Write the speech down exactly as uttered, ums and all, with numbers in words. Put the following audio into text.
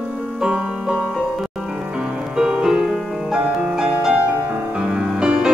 (no speech)